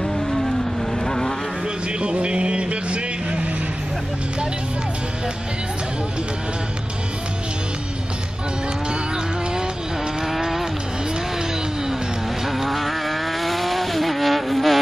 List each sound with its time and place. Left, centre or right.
0.0 s vehicle: centre
2.0 s a sound: right
10.2 s vehicle: centre
12.4 s vehicle: centre